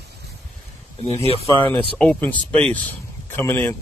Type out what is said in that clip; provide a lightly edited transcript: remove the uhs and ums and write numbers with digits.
And then he'll find this open space coming in.